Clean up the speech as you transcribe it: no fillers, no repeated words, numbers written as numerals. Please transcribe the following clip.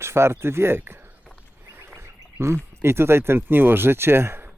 IV wiek. I tutaj tętniło życie.